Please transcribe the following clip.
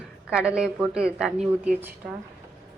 கடலையை போட்டு தண்ணி ஊற்றி வச்சுட்டா.